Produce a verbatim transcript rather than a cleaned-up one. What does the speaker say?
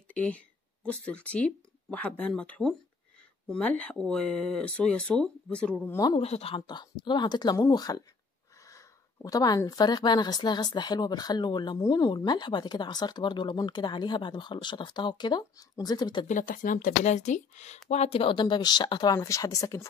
إيه، جوز الطيب وحبهان مطحون وملح وصويا صوص وبذر ورمان، ورحت طحنتها. طبعا حطيت ليمون وخل، وطبعا الفراخ بقى أنا غسلاها غسله حلوة بالخل والليمون والملح، وبعد كده عصرت برده ليمون كده عليها بعد ما خلص شطفتها وكده، ونزلت بالتتبيله بتاعتي اللي أنا متبلاها دي، وقعدت بقى قدام باب الشقة. طبعا ما فيش حد ساكن.